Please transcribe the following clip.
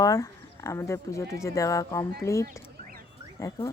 আমাদের পুজো টুজো দেওয়া কমপ্লিট। দেখো।